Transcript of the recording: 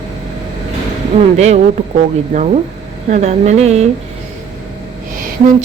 ಮುಂದೆ ಊಟಕ್ಕೆ ಹೋಗಿದ್ದು ನಾವು. ಅದಾದಮೇಲೆ ನನ್ನ.